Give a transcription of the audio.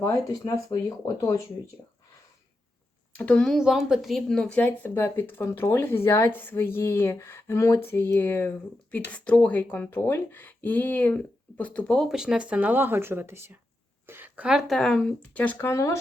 На своїх оточуючих. Тому вам потрібно взяти себе під контроль, взяти свої емоції під строгий контроль, і поступово почне все налагоджуватися. Карта "Тяжка ноша".